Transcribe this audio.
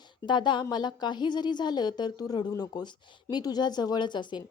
दादा, मला काही जरी झालं तर तू रडू नकोस, मी तुझ्या जवळच असेन.